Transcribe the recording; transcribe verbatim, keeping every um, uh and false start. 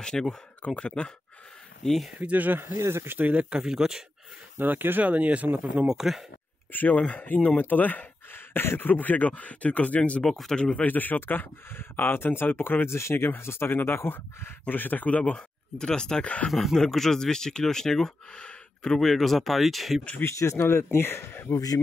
Śniegu konkretna. I widzę, że jest jakaś tutaj lekka wilgoć na lakierze, ale nie jest on na pewno mokry. Przyjąłem inną metodę. Próbuję go tylko zdjąć z boków, tak żeby wejść do środka, a ten cały pokrowiec ze śniegiem zostawię na dachu. Może się tak uda, bo teraz tak, mam na górze z dwieście kilo śniegu. Próbuję go zapalić i oczywiście jest na letnich, bo w zimie.